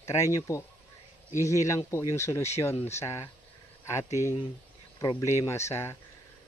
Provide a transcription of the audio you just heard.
Try nyo po. Ihi lang po yung solusyon sa ating problema sa